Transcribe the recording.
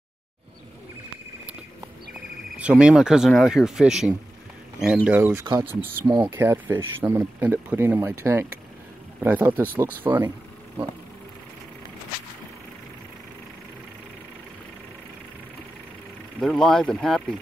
So me and my cousin are out here fishing, and we've caught some small catfish that I'm going to end up putting in my tank. But I thought this looks funny. Look. They're live and happy.